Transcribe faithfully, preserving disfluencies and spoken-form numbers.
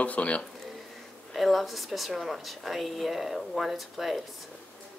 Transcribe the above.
Sonia? I love this piece really much. I uh, wanted to play it.